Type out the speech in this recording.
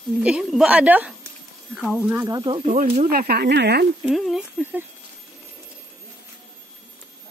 Ih, ba ada. Kau nak ada tu liu rasanya kan. Ni.